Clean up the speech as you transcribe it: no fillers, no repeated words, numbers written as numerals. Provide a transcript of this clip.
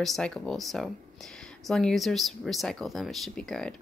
Recyclable, so as long as you recycle them, it should be good.